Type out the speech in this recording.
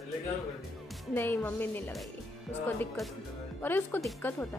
नहीं मम्मी नहीं लगाई, उसको दिक्कत, अरे उसको दिक्कत होता है।